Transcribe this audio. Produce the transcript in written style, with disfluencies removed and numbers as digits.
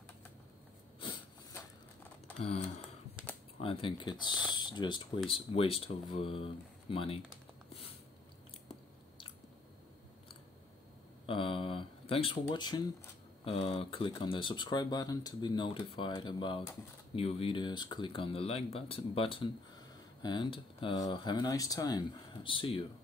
I think it's just waste of money. Thanks for watching. Click on the subscribe button to be notified about new videos. Click on the like button and have a nice time. See you.